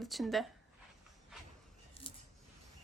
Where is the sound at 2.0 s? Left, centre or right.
Centre.